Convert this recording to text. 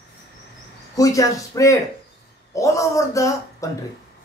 which are spread all over the country.